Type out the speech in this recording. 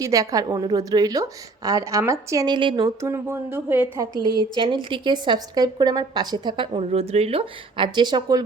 দেখার অনুরোধ রইল। আর আমার চ্যানেলে নতুন বন্ধু হয়ে থাকলে চ্যানেলটিকে সাবস্ক্রাইব করে আমার পাশে থাকার অনুরোধ রইল। আর যে সকল